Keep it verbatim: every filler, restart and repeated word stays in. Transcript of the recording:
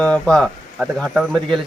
पहा आता घाटामध्ये गेले.